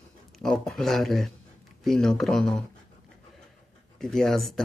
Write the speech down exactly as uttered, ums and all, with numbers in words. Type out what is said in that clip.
Okulary, winogrono, gwiazda.